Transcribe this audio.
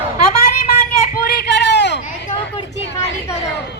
हमारी मांगे पूरी करो, नहीं तो कुर्सी खाली करो.